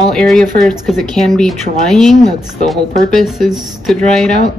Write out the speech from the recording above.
Area first because it can be drying. That's the whole purpose, is to dry it out.